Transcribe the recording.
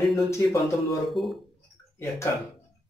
12 నుంచి 19 వరకు ఎక్కాలి.